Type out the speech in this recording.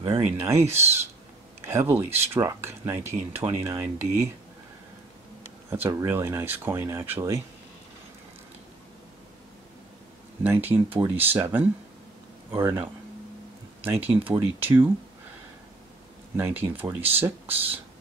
Very nice. Heavily struck 1929D. That's a really nice coin, actually. 1947, or no, 1942, 1946.